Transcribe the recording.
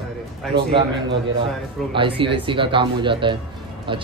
Programming वगैरह, IC VC का काम हो जाता है। अच्छा।